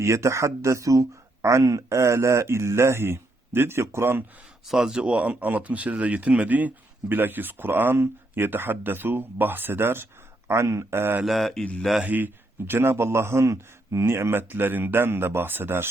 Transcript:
Yetehaddesu an alaillahi. Dedi ki Kur'an sadece o anlatım şeyle yetinmedi. Bilakis Kur'an yetehaddesu bahseder an alaillahi, Cenab-ı Allah'ın nimetlerinden de bahseder.